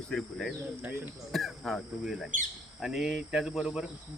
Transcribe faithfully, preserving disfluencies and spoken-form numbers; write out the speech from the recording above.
दुसरी फुलं आहेत. हां, तो वेल आहे. आणि त्याचबरोबर.